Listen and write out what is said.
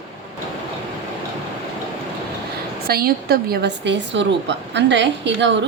ಸಂಯುಕ್ತ ವ್ಯವಸ್ಥೆಯ ಸ್ವರೂಪ ಅಂದರೆ ಈಗ ಅವರು.